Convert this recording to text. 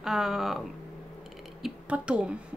И потом.